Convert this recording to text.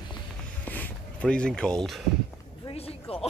Freezing cold. Freezing cold.